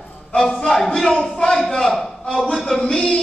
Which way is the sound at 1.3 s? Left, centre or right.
Left.